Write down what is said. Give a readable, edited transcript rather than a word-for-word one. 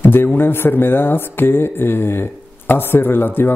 De una enfermedad que hace relativamente